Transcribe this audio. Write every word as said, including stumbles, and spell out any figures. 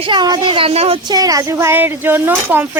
আমাদের রান্না হচ্ছে রাজু ভাইয়ের জন্য পমফ্রেট।